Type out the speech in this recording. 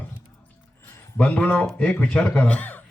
बंधूंनो, एक विचार करा.